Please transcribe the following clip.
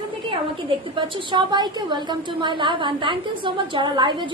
থেকে আমাকে দেখতে পাচ্ছ সবাইকে welcome to my live and thank you so much যারা লাইভে।